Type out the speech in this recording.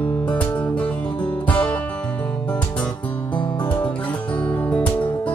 (no speech)